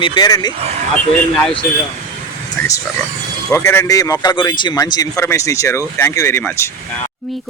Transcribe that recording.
మీ పేరండి? నా పేరు నాగేశ్వరరావు. నాగేశ్వరరావు. ఓకేనండి, మొక్కల గురించి మంచి ఇన్ఫర్మేషన్ ఇచ్చారు. Thank you very much. మీకు.